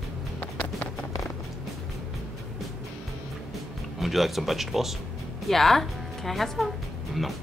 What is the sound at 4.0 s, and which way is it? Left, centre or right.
Speech, centre.